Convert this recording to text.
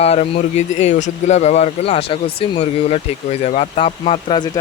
আর মুরগি এই ওষুধগুলো ব্যবহার করলে আশা করছি মুরগিগুলো ঠিক হয়ে যাবে। আর তাপমাত্রা যেটা